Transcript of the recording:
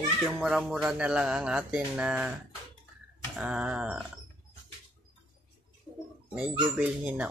Medyo mura-mura na lang ang atin na medyo bilhin na.